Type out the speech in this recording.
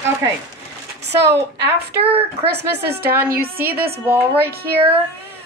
Okay, so after Christmas is done, you see this wall right here.